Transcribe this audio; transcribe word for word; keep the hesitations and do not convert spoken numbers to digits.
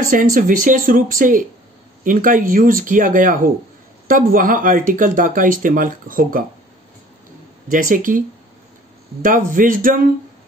Sense विशेष रूप से इनका यूज किया गया हो, तब वहां आर्टिकल the का इस्तेमाल होगा। जैसे कि the wisdom.